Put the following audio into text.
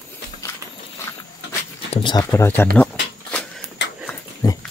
ຈຳສາບພໍ່ເຖົ້າຈັນເນາະ. ນີ້